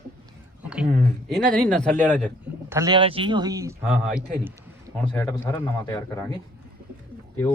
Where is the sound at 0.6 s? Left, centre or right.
Centre.